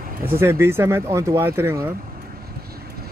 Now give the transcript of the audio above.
En ze zijn bezig met ontwatering, hoor.